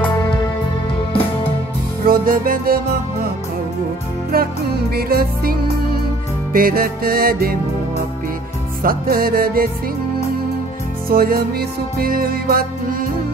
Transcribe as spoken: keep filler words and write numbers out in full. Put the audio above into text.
රොද බැඳ මහා පව් රක් විරසින් පෙරට ඇදෙමු අපි සතර දෙසින් සොයමි සුපිල්වත්.